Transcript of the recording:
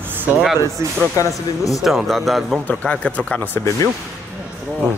Sobra, se trocar na CB1000 Então, vamos trocar? Quer trocar na CB1000? Não.